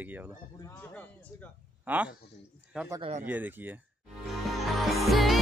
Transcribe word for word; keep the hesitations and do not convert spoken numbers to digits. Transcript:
देखिए आप लोग, हाँ ये देखिए।